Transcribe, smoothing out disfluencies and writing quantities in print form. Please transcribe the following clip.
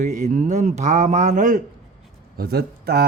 있는 바만을 얻었다.